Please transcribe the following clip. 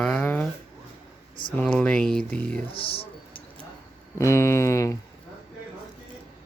Sa mga ladies.